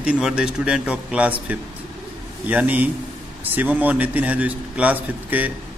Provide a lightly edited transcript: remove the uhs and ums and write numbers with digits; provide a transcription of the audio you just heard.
Nitin were the student of class fifth, यानी शिवम और नितिन है जो क्लास फिफ्थ के।